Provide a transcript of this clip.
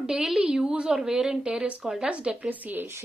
Daily use or wear and tear is called as depreciation.